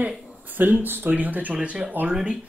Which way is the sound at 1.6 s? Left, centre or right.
Right.